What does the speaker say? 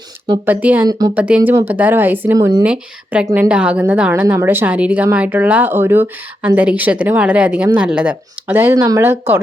35, 36 വയസ്സിന് മുന്നേ പ്രഗ്നൻ്റ് ആകുന്നതാണ് നമ്മുടെ ശാരീരികമായിട്ടുള്ള ഒരു അന്തരീക്ഷത്തിന് വളരെയധികം നല്ലത്. അതായത് നമ്മൾ.